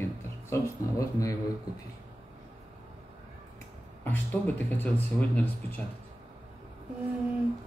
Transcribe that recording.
Принтер. Собственно, вот мы его и купили. А что бы ты хотел сегодня распечатать?